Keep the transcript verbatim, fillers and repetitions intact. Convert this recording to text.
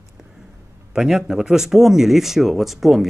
Понятно? Вот вы вспомнили, и все, вот вспомнили.